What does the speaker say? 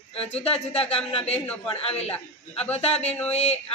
જુદા જુદા ગામના બહેનો પણ આવેલા. આ બધા બહેનોએ.